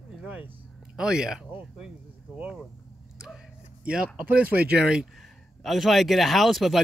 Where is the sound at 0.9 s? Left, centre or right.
Centre.